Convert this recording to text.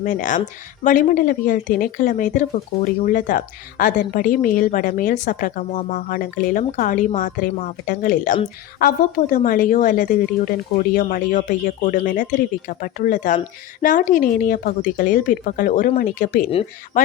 என வளிமண்டலவியல் திணைக்களம் எதிர்வு கூறியுள்ளது. அதன்படி மேல் வடமேல் சப்ரகமுவ மாகாணங்களிலும் காலி மாத்தறை மாவட்டங்களிலும் அவ்வப்போது மழையோ அல்லது இடியுடன் கூடிய மழையோ பெய்யக்கூடும் என தெரிவிக்கப்பட்டுள்ளது. நாட்டின் ஏனைய பகுதிகளில் பிற்பகல் 1 மணிக்கு பின்.